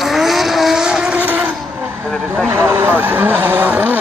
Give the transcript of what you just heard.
And if it takes.